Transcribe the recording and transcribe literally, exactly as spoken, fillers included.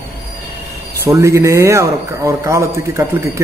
சொல்லிக்கினே அவர் அவர் காலை தூக்கி கட்டிலுக்கு.